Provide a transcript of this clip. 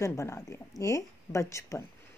बना दिया, ये बचपन।